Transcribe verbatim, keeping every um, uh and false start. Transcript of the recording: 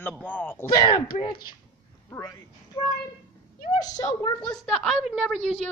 The balls. Bam, bitch! Right. Brian, you are so worthless that I would never use you.